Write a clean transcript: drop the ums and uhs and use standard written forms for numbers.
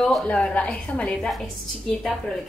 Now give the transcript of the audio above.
La verdad, esta maleta es chiquita, pero le